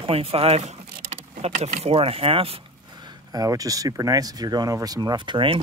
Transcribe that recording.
0.5 up to 4.5, which is super nice if you're going over some rough terrain.